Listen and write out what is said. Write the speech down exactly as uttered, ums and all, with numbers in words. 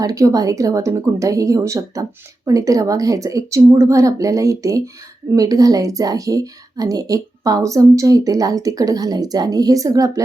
किंवा बारीक रवा तुम्ही कोणताही घेऊ शकता, पण इथे रवा घ्यायचा. एक चिमूटभर आपल्याला इथे मीठ घालायचं आहे आणि एक पाव चमचा इथे लाल तिखट घालायचं आणि हे सगळं आपल्याला.